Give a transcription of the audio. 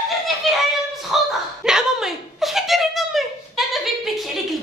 درتي فيها يا المسخوطه. نعم أمي، اش كديري هنا أمي؟ أنا فيبيت عليك.